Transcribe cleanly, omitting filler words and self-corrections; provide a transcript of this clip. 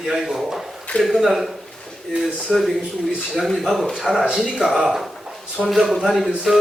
이야기고, 그래 그날 서병수 우리 시장님하고 잘 아시니까 손잡고 다니면서.